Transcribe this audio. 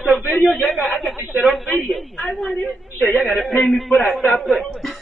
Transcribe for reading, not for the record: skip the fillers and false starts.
Some video? I got this shit on video. I want it. Shit, y'all gotta pay me for that. Stop it.